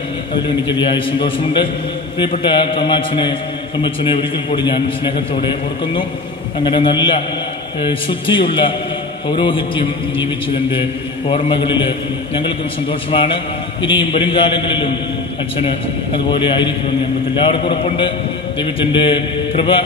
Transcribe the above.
അതിലും എനിക്കതിയായ സന്തോഷമുണ്ട്. പ്രിയപ്പെട്ട തോമാച്ചനെ, തൊമ്മച്ചനെ ഒരിക്കൽ കൂടി ഞാൻ സ്നേഹത്തോടെ ഓർക്കുന്നു. അങ്ങനെ നല്ല ശുദ്ധിയുള്ള പൗരോഹിത്യം ജീവിച്ചതിന്റെ ഓർമ്മകളിൽ ഞങ്ങൾക്കും സന്തോഷമാണ്. ഇനിയും വരും കാലങ്ങളിലും അച്ഛന് അതുപോലെ ആയിരിക്കുമെന്ന് ഞങ്ങൾക്ക് എല്ലാവർക്കും ഉറപ്പുണ്ട്. ദൈവത്തിന്റെ കൃപ.